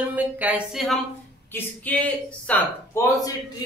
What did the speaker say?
में कैसे हम किसके साथ कौन से।